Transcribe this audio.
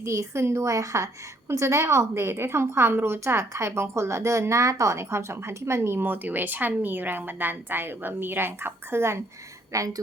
ดีขึ้นด้วยค่ะ คุณจะได้ออกเดทได้ทำความรู้จักใครบางคนแล้วเดินหน้าต่อในความสัมพันธ์ที่มันมี motivation มีแรงบันดาลใจ หรือว่ามีแรงขับเคลื่อน แรงจู